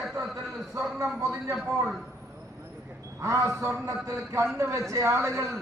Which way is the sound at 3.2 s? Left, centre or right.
Right.